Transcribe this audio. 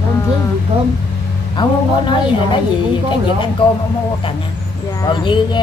Không thiếu gì cơm. Ông không có nói gì, nói gì cái việc ăn cơm ông không có cần à. Còn như.